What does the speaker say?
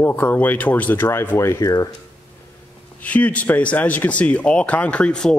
Work our way towards the driveway here. Huge space, as you can see, all concrete floor.